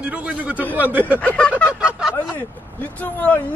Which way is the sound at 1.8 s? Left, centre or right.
Centre.